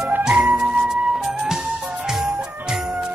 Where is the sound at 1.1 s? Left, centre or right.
Centre.